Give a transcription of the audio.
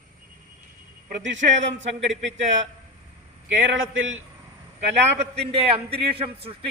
പ്രതിഷേധം സംഘടിപ്പിച്ച് കേരളത്തിൽ കലാപത്തിന്റെ അന്തരീക്ഷം.